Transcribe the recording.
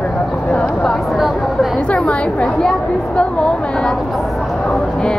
These are my friends. Yeah, Crystal moments. And